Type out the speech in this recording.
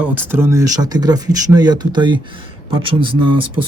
Od strony szaty graficznej. Ja tutaj, patrząc na sposób